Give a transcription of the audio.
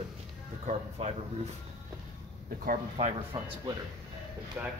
The carbon fiber roof, the carbon fiber front splitter. In fact,